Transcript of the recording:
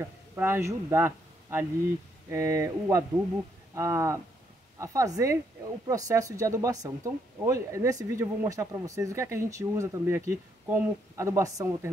Para ajudar ali o adubo a fazer o processo de adubação. Então, hoje, nesse vídeo eu vou mostrar para vocês o que é que a gente usa também aqui como adubação alternativa.